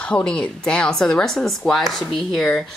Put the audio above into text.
Holding it down. So the rest of the squad should be here.